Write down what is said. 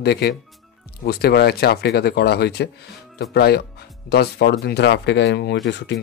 দেখে বুঝতে পারা যাচ্ছে আফ্রিকাতে করা হয়েছে। তো প্রায় 10-12 দিন ধরে আফ্রিকায় এই মুভিটি শুটিং।